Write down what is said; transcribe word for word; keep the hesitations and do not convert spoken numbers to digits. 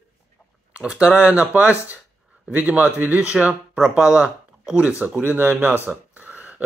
Вторая напасть, видимо, от величия, пропала курица, куриное мясо.